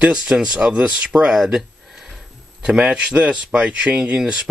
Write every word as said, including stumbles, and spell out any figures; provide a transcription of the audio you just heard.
Distance of this spread to match this by changing the